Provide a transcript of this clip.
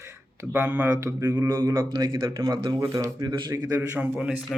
তো বান মারা তদবিরগুলো ওগুলো আপনারা কিতাবটির মাধ্যমে করতে পারবেন। প্রিয় দর্শক, এই কিতাবটি সম্পূর্ণ ইসলাম।